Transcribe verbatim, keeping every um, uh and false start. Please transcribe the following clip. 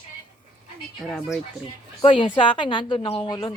Rubber tree. Ko, yung sa akin, nandun, nangungulon.